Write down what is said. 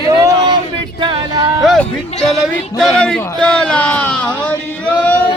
Vitthal Vitthal Vitthala Hari.